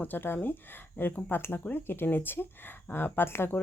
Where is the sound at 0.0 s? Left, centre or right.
Left.